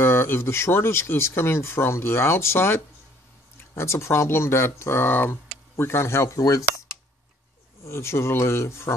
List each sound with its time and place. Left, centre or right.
0.0 s speech: left
7.8 s speech: left